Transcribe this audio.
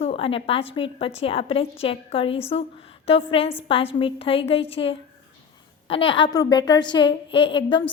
અને 5 મિનિટ પછી આપણે ચેક કરીશું. તો ફ્રેન્ડ્સ, 5 મિનિટ થઈ ગઈ છે અને આપણું બેટર છે એ એકદમ.